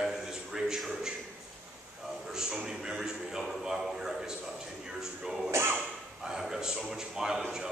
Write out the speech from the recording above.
In this great church. There's so many memories. We held revival here, I guess, about 10 years ago, and I have got so much mileage out.